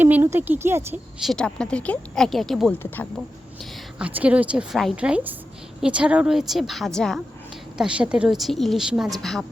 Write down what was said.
মেনুতে কী কী আছে সেটা আপনাদেরকে একে একে বলতে থাকবো। আজকে রয়েছে ফ্রাইড রাইস, এছাড়াও রয়েছে ভাজা, তার সাথে রয়েছে ইলিশ মাছ ভাপা।